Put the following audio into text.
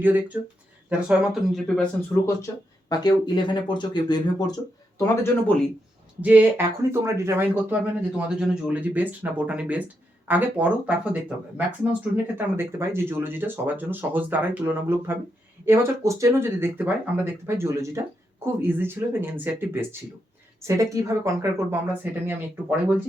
Video দেখছো, যারা সবেমাত্র নিটের প্রিপারেশন শুরু করছো, বা কেউ 11-এ পড়ছো, কেউ 12-এ পড়ছো, তোমাদের জন্য বলি যে এখনই তোমরা ডিটারমাইন করতে পারবে না যে তোমাদের জন্য জুওলজি বেস্ট না বোটানি বেস্ট। আগে পড়ো, তারপর দেখতে হবে। ম্যাক্সিমাম স্টুডেন্টের ক্ষেত্রে আমরা দেখতে পাই যে জুওলজিটা সবার জন্য সহজ দাঁড়ায় তুলনামূলকভাবে। এবছর কোশ্চেনও যদি দেখতে পাই, আমরা দেখতে পাই জুওলজিটা খুব ইজি ছিল এবং এনসিইআরটি বেস্ট ছিল। সেটা কিভাবে কনকার করবো আমরা, সেটা নিয়ে আমি একটু পরে বলছি।